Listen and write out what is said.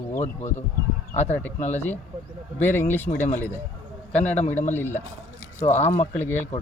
ಓದ್ಬೋದು. ಆ ಥರ ಟೆಕ್ನಾಲಜಿ ಬೇರೆ ಇಂಗ್ಲೀಷ್ ಮೀಡಿಯಮಲ್ಲಿದೆ, ಕನ್ನಡ ಮೀಡಿಯಮಲ್ಲಿ ಇಲ್ಲ. ಸೊ ಆ ಮಕ್ಕಳಿಗೆ ಹೇಳ್ಕೊಟ್ರೆ.